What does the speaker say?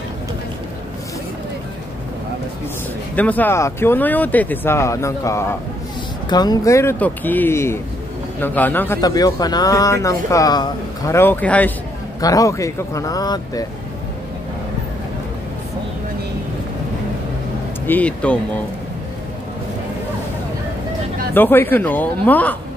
でもさ、今日の予定ってさ、なんか考えるとき、なんか食べようかな、なんかカラオケ行こうかなって。そんなにいいと思う。どこ行くの？ま。